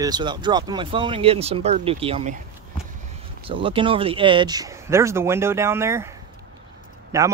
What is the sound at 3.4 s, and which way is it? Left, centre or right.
Speech, centre.